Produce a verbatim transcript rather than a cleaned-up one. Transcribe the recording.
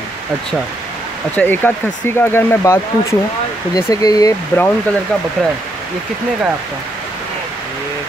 अच्छा अच्छा, एक आध खस्सी का अगर मैं बात पूछूं तो जैसे कि ये ब्राउन कलर का बकरा है, ये कितने का है आपका? ये।